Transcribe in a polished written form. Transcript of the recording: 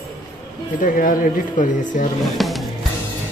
ଏଟାକେ ଆର୍ edit କରି ହେସି ଆର୍।